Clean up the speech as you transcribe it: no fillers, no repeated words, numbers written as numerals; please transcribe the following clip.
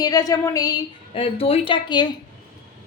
এরা যেমন এই দইটাকে।